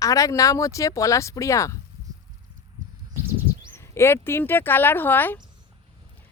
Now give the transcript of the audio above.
আর এক নাম হচ্ছে পলাশপ্রিয়া। এর তিনটে কালার হয়।